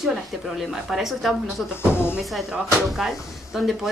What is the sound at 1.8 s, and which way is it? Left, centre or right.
Speech, left.